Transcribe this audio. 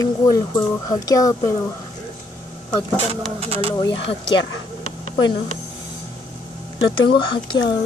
Tengo el juego hackeado, pero ahorita no lo voy a hackear. Bueno, lo tengo hackeado.